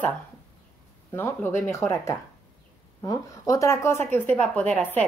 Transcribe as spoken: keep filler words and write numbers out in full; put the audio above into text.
¿No? Lo ve mejor acá, ¿no? Otra cosa que usted va a poder hacer.